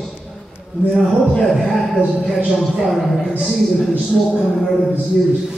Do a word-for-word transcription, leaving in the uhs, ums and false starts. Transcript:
I mean, I hope that hat doesn't catch on fire. I can see that there's smoke coming out of his ears.